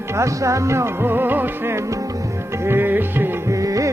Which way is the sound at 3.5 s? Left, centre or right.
Right.